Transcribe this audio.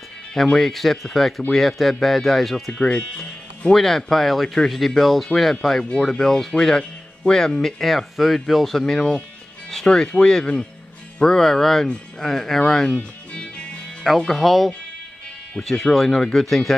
And we accept the fact that we have to have bad days off the grid. We don't pay electricity bills, we don't pay water bills, our food bills are minimal. Struth, we even brew our own alcohol, which is really not a good thing to